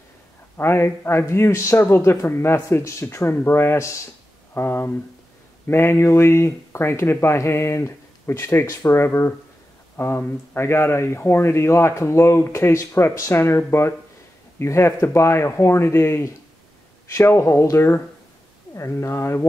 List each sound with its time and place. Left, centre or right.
0.6 s speech: left